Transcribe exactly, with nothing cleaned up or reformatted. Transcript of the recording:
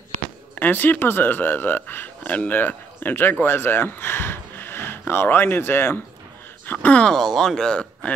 And she possesses and uh, and check was uh, all right is uh, longer.